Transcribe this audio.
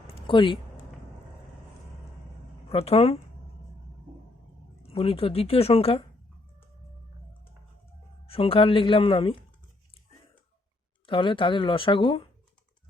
করি, প্রথম গুণিত দ্বিতীয় সংখ্যা, সংখ্যা আর লিখলাম না আমি, তাহলে তাদের লসাগু।